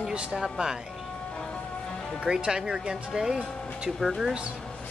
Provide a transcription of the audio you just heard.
You stop by. A great time here again today with two burgers.